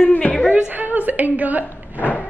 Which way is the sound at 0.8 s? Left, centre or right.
Right.